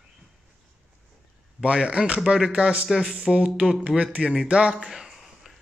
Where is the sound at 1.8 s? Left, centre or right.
Right.